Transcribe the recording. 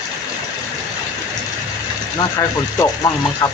น่าใครฝนตกมั่งมั้งครับ